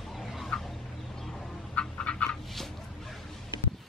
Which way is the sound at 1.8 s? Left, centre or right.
Left.